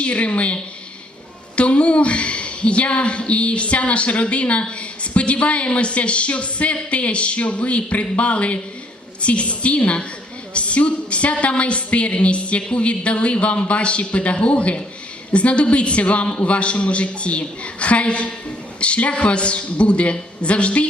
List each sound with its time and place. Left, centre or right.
0.0 s a woman's voice: left